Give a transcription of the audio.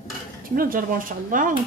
نتمنى تجربوه ان شاء الله.